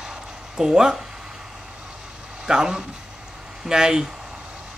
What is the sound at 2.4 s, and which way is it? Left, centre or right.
Speech, centre.